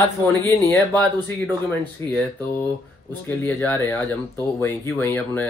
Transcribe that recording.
बात फोन की नहीं है, बात उसी की डॉक्यूमेंट्स की है, तो उसके लिए जा रहे हैं आज हम। तो वहीं की वहीं अपने।